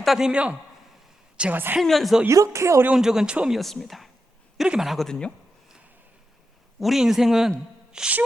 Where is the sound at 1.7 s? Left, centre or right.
Centre.